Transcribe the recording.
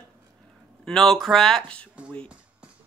No cracks. Wait.